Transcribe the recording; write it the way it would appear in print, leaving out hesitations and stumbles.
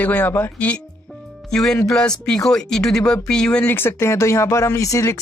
देखो यहाँ पर e un plus p को e to the power p un लिख सकते हैं, तो यहाँ पर हम इसे लिख।